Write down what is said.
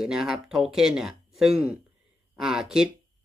นะครับโทเค็นเนี่ย ซึ่ง คิด